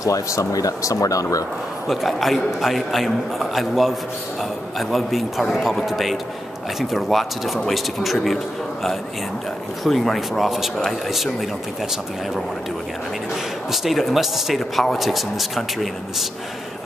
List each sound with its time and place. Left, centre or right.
0.0 s speech: left
1.9 s speech: centre
9.8 s speech: centre
13.7 s speech: centre